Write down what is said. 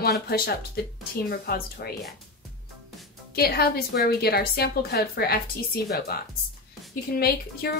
Want to push up to the team repository yet. GitHub is where we get our sample code for FTC robots. You can make your